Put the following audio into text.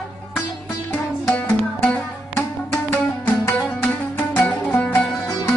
(no speech)